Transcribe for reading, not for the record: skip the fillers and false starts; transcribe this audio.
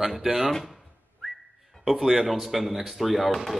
Run it down. Hopefully I don't spend the next 3 hours.